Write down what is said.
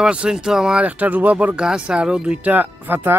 পারছইন তো আমার একটা রুবাবর গাছ আরো দুইটা পাতা।